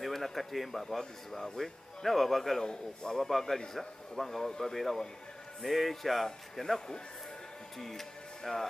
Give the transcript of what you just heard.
Ne bannakatemba, abawagizi baabwe nabo ababaagaliza okubanga babeera wano, naye kyanaku nti.